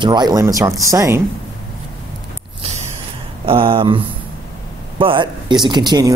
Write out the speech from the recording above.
And right limits aren't the same. But is it continuous?